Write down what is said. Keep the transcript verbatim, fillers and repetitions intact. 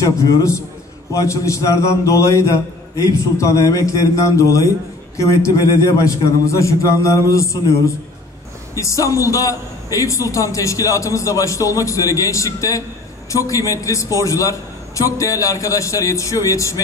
Yapıyoruz. Bu açılışlardan dolayı da Eyüp Sultan'a emeklerinden dolayı kıymetli belediye başkanımıza şükranlarımızı sunuyoruz. İstanbul'da Eyüp Sultan Teşkilatımız da başta olmak üzere gençlikte çok kıymetli sporcular, çok değerli arkadaşlar yetişiyor ve yetişmeye